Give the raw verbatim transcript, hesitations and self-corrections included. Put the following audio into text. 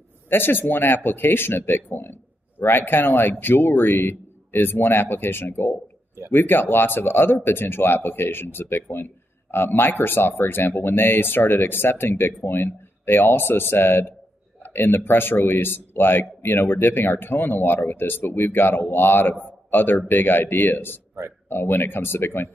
That's just one application of Bitcoin, right? Kind of like jewelry is one application of gold. Yeah. We've got lots of other potential applications of Bitcoin. Uh, Microsoft, for example, when they started accepting Bitcoin, they also said in the press release, like, you know, we're dipping our toe in the water with this, but we've got a lot of other big ideas Right. uh, when it comes to Bitcoin.